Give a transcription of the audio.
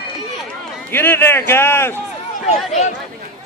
Get in there, guys.